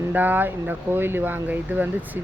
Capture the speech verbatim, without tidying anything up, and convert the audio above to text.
இந்தா இந்த கோயில் வாங்க. இது வந்து.